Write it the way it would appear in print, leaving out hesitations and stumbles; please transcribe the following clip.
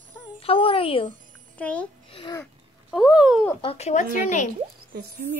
How old are you? 3. Oh, okay. What's your name?